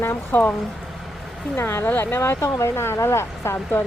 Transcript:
น้ำคลอง ที่นาแล้วแหละแม่ว่าต้องเอาไว้นาแล้วแหละสามตัว